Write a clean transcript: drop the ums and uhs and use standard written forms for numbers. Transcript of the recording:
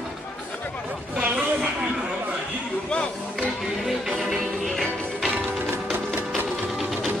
Ta ló wà nínú ọgbà yìí o?